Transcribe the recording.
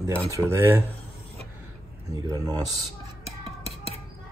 Down through there, and you've got a nice